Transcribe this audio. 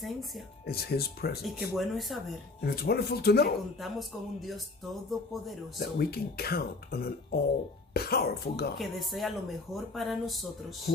It's His presence. Y qué bueno es saber And it's wonderful to que know contamos con un Dios todopoderoso that we can count on an all-powerful God que desea lo mejor para nosotros.